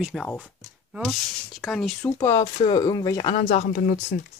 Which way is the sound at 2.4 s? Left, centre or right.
Left.